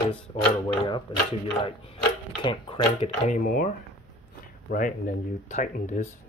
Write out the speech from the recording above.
This all the way up until you like you can't crank it anymore, right? And then you tighten this.